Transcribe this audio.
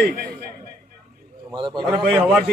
અરે ભાઈ, હવારથી.